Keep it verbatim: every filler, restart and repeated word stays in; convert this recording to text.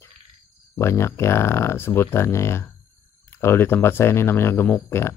Banyak ya sebutannya ya. Kalau di tempat saya ini namanya gemuk ya.